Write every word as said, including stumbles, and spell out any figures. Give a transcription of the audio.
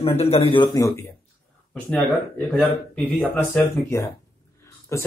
Maintain करने की जरूरत नहीं होती है। उसने अगर एक हज़ार पीवी अपना सेल्फ में किया है तो।